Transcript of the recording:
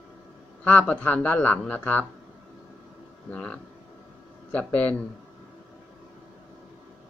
ภาพประธานด้านหลังนะครับ นะ จะเป็น